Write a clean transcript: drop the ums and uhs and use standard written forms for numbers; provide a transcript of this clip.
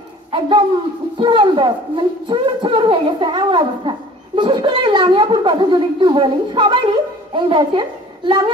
একদম কি বলবো, মানে চুর চুর হয়ে গেছে এমন অবস্থা। বিশেষ করে লামিয়াপুর কথা যদি একটু বলি, সবারই এই ব্যাচের লামিয়া।